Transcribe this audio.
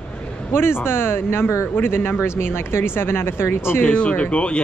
What is the number? What do the numbers mean? Like 37 out of 32? Okay, so the goal, yeah.